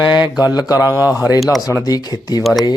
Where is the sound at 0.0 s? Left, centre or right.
Left.